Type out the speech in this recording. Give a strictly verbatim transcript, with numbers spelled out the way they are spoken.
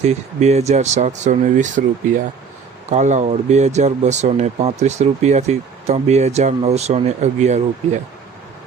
બે હજાર સાતસો ને વીસ રૂપિયા. કાલાવડ બે હજાર બસો ને પાંત્રીસ રૂપિયાથી બે હજાર નવસો ને અગિયાર રૂપિયા.